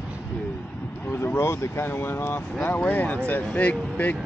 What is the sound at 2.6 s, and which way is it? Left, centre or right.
Speech, left.